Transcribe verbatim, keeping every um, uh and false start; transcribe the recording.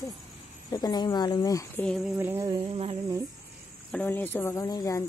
मेरे को नहीं मालूम है कि कभी मिलेंगे, कभी मालूम नहीं। और उन्हें भगवान नहीं जानते।